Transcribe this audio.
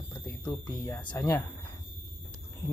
Seperti itu biasanya.